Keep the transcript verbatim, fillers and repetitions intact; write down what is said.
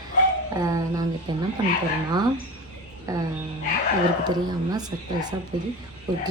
நாங்கள் இப்போ என்ன பண்ண போகிறோன்னா, இவருக்கு தெரியாமல் சர்ப்ரைஸாக போய் ஒரு.